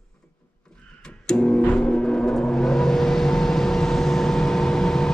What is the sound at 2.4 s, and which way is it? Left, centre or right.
Vehicle, centre.